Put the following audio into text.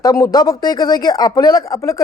तर मुद्दा फक्त एकच आहे की आपल्याला आपलं.